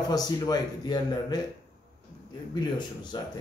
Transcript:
Rafa Silva'ydı. Diğerlerini biliyorsunuz zaten.